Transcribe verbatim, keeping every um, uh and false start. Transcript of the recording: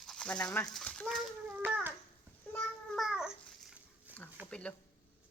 มานั่งมา นั่งมา นั่งมา อ่ะก็ปิดเลย.